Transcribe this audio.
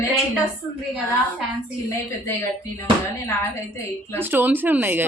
Trend వస్తుంది కదా fancy. చిన్నవి పెద్దవి కట్టినాం కానీ నాకైతే ఇట్లా స్టోన్స్ ఉన్నాయి కదా.